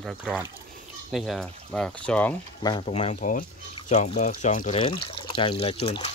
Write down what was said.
100គ្រាប់នេះបាទខ្យងបាទពុកម៉ែបងប្អូនខ្យងប័រខ្យងទុរេនចែករំលែកជូន។